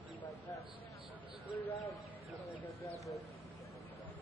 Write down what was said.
By Pass. 3 rounds.